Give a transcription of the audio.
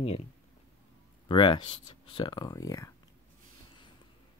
And rest. So, yeah.